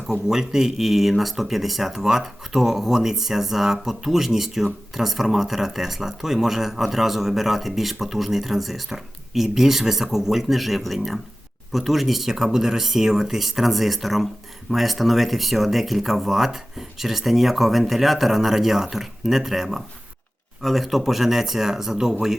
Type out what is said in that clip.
Високовольтний і на 150 Вт. Хто гониться за потужністю трансформатора Тесла, той може одразу вибирати більш потужний транзистор і більш високовольтне живлення. Потужність, яка буде розсіюватись транзистором, має становити всього декілька Вт, через те ніякого вентилятора на радіатор не треба. Але хто поженеться за довгою